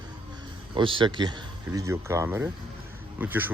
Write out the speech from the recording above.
Ось всякі відеокамери. Ну, ті, що